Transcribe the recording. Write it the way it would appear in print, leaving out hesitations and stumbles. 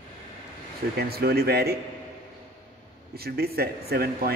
So you can slowly vary. It should be 7.